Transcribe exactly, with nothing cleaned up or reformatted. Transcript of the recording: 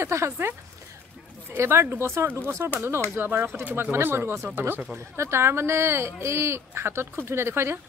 এটা আছে। এবাৰ দুবছৰ দুবছৰ পালো ন, যোৱাবাৰৰ সৈতে তোমাক মানে মই দুবছৰ পালো। তাৰ মানে এই হাতত খুব ধুনীয়া, দেখুৱাই দিয়া।